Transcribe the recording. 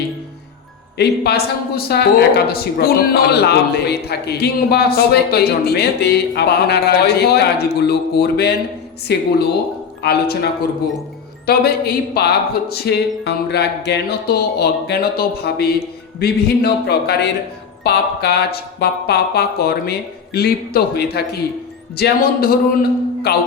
এই পাশাঙ্কুশা একাদশী ব্রত পুণ্য লাভ হয়ে থাকে, কিংবা তবে এই জন্মেতে আপনারা যে কাজগুলো করবেন সেগুলো আলোচনা করব। তবে এই পাপ হচ্ছে আমরা জ্ঞানত অজ্ঞানতভাবে বিভিন্ন প্রকারের পাপ কাজ বা পাপা কর্মে লিপ্ত হয়ে থাকি। যেমন ধরুন, কাউ